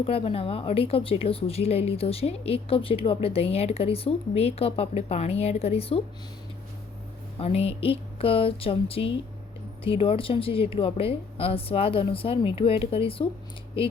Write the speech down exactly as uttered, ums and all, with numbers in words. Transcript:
ઢોકળા બનાવવા અઢી કપ જેટલો સૂજી લઈ લીધો છે. એક કપ જેટલું આપણે દહીં એડ કરીશું, બે કપ આપણે પાણી એડ કરીશું અને એક ચમચીથી દોઢ ચમચી જેટલું આપણે સ્વાદ અનુસાર મીઠું એડ કરીશું. એક.